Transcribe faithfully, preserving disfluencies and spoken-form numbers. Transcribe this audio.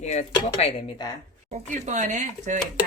이거 볶아야 됩니다. 볶일 동안에 저.